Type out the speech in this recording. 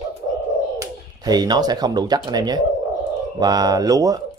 thì nó sẽ không đủ chất anh em nhé. Và lúa.